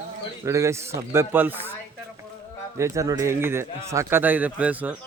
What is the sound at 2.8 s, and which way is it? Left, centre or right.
A man's voice, centre.